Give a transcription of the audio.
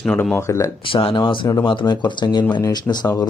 മോഹൻലാൽ. ഷാനവാസിനോട് മാത്രമേ കുറച്ചെങ്കിലും അനീഷിന് സൗഹൃദം.